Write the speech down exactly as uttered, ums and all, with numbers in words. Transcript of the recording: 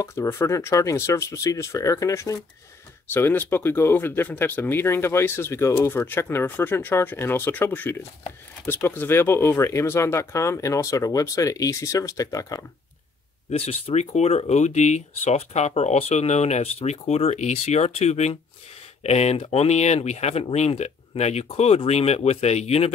The refrigerant charging and service procedures for air conditioning. So in this book we go over the different types of metering devices, we go over checking the refrigerant charge, and also troubleshooting. This book is available over at Amazon dot com and also at our website at A C service tech dot com. This is three quarter O D soft copper, also known as three quarter A C R tubing, and on the end we haven't reamed it. Now you could ream it with a Unibit.